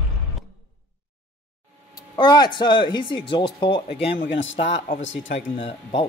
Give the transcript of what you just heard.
All right, so here's the exhaust port. Again, we're going to start obviously taking the bolt.